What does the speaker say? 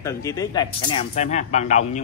Từng chi tiết đây cả nhà mình xem ha, bằng đồng nhưng.